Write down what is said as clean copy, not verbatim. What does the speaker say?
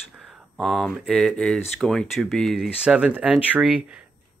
It is going to be the seventh entry.